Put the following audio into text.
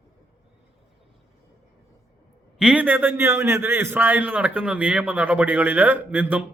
ഈ നെതന്യാഹുവിനെതിരെ ഇസ്രായേലിൽ നടക്കുന്ന നിയമ നടപടികളിൽ നിന്നും